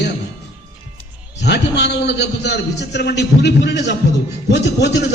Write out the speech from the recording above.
సాటి మానవులను చంపుతారు. విచిత్రమండి, పులి పులిని చంపదు, కోతి కోతిని.